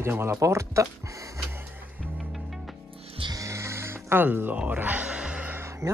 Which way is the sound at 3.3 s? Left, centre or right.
Right.